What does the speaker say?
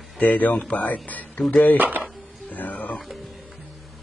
They don't bite, do they? No.